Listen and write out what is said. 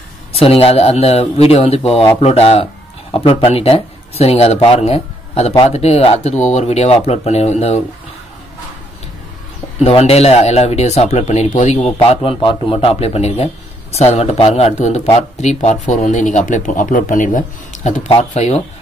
So நீங்கள் அந்த video வந்து இப்போது அப்லோட் பண்ணிட்டேன். ஸோ நீங்கள் அதை பாருங்கள். அதை பார்த்துட்டு அடுத்தது ஒவ்வொரு வீடியோவாக அப்லோட் பண்ணி இந்த ஒன் டேயில் எல்லா வீடியோஸும் அப்லோட் பண்ணி இப்போதைக்கு பார்ட் 1 பார்ட் 2 மட்டும் அப்ளை பண்ணியிருக்கேன். ஸோ அதை மட்டும் பாருங்கள். அடுத்து வந்து பார்ட் 3 பார்ட் 4 வந்து இன்றைக்கி அப்லோட் பண்ணிடுவேன். அடுத்து பார்ட் 5.